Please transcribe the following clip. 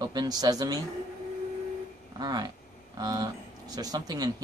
Open sesame. Alright. Is there something in